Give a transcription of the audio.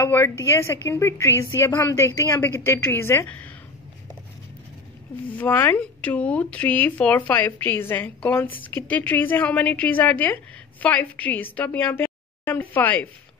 Word दिया है second पे? ट्रीज दिया। अब हम देखते हैं यहाँ पे कितने ट्रीज हैं। 1 2 3 4 5 ट्रीज हैं। कौन कितने ट्रीज हैं? How many trees are there? 5 trees. तो अब यहाँ पे हम 5।